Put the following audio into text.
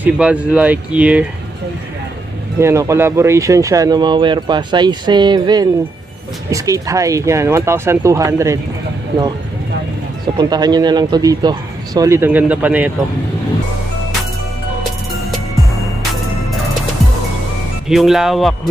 Si Buzz Lightyear. Yan o, collaboration siya ng mga Werpa. Size 7. Skate high. Yan, 1,200. No. So puntahan nyo na lang to dito. Solid, ang ganda pa nito. Yung lawak.